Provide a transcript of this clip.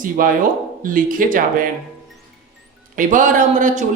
শিবায় লিখে যাবেন। এবার আমরা চলে